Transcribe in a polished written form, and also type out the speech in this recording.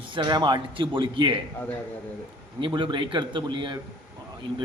Instagram അടിച്ച് പൊളിക്കുകയെ. അതെ അതെ അതെ അതെ. ഇനി പുള്ളി ബ്രേക്ക് എടുത്ത് പുള്ളി.